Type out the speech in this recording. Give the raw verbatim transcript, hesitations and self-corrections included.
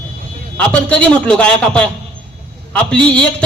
आपण कधी म्हटलो गाया कापाया? आपली एक.